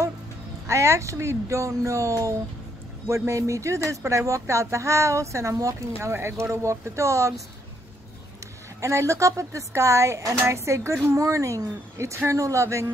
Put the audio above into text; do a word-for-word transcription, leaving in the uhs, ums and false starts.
I actually don't know what made me do this, but I walked out the house and I'm walking, I go to walk the dogs, and I look up at the sky and I say, good morning, eternal loving.